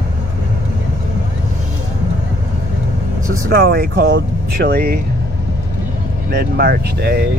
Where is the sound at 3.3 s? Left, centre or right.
Right.